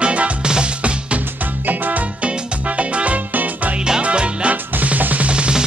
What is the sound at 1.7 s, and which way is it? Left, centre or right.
Music, right.